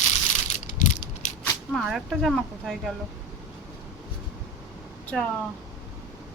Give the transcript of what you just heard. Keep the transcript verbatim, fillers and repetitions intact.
আর একটা জামা কোথায় গেল? চা।